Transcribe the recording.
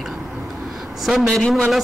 Submarine वाला।